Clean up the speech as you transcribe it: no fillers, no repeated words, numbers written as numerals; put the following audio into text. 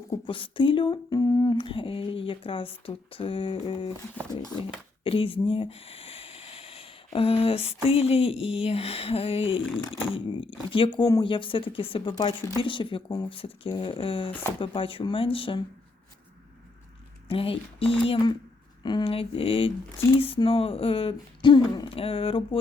По стилю, якраз тут різні стилі, і в якому я все-таки себе бачу більше, в якому все-таки себе бачу менше. І дійсно робота.